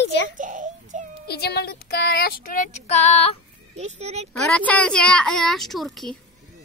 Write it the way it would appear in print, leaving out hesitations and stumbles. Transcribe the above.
Idzie. Idzie malutka jaszczureczka. Jaszczureczka. Recenzja jaszczurki.